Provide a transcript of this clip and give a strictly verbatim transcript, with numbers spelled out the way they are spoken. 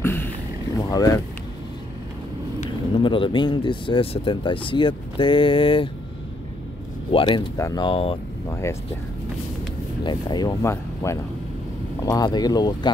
Vamos a ver. El número de V I N dice setenta y siete cuarenta. No, no es este. Le caímos mal. Bueno, vamos a seguirlo buscando.